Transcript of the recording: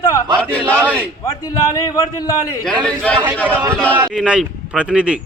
వర్ధిల్లాలి, వర్ధిల్లాలి. 9 ప్రతినిధి.